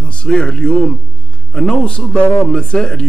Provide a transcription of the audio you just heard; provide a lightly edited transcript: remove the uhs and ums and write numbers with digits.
تصريح اليوم أنه صدر مساء.